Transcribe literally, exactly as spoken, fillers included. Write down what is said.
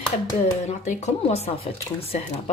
نحب نعطيكم وصفات تكون سهلة.